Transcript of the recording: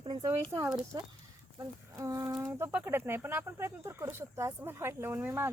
त्यांचं वय 6 वर्ष, पण तो पकडत नाही, पण आपण प्रयत्न तर करू शकतो असं मला वाटलं म्हणून मी माग.